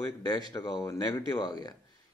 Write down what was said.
एक डैश लगा हुआ, नेगेटिव आ गया।